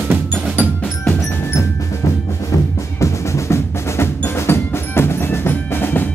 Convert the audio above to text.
(no speech)